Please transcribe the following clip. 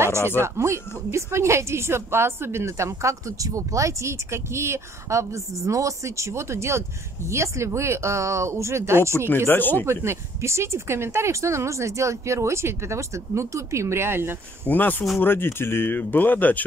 Раза. Да, мы без понятия еще особенно там, как тут чего платить, какие взносы, чего тут делать. Если вы уже дачники, опытные, пишите в комментариях, что нам нужно сделать в первую очередь, потому что, ну, тупим реально. У нас у родителей была дача.